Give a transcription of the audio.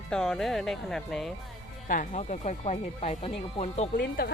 ต่อเด้อได้ขนาดไหน ค่ะเขาก็ค่อยๆเฮ็ดไป ตอนนี้ก็ฝนตกลิ้นตะ